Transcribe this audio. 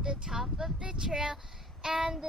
The top of the trail and the